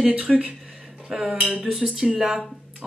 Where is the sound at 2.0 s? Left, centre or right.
Right.